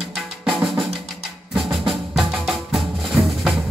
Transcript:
(no speech)